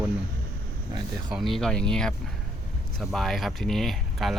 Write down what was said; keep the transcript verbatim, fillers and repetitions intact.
วนหนึ่ง แต่ของนี้ก็อย่างนี้ครับ สบายครับทีนี้การ